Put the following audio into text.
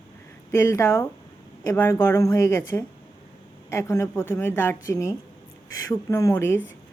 তেলটাও এবার গরম হয়ে গেছে। এখন প্রথমে দারচিনি, শুকনো মরিচ।